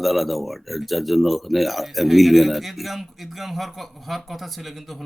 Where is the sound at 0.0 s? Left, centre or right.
Centre.